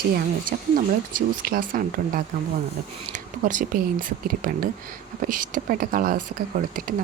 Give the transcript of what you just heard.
ചെയ്യാമെന്ന് വെച്ചാൽ, അപ്പം നമ്മൾ ജ്യൂസ് ഗ്ലാസ്സാണ് കേട്ടോ ഉണ്ടാക്കാൻ പോകുന്നത്. അപ്പോൾ കുറച്ച് പെയിൻറ്റ്സൊക്കെ ഇരിപ്പുണ്ട്. അപ്പോൾ ഇഷ്ടപ്പെട്ട കളേഴ്സൊക്കെ കൊടുത്തിട്ട്.